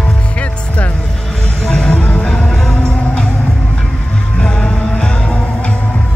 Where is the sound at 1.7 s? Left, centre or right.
Left.